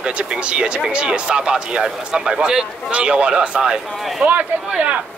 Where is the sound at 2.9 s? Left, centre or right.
Right.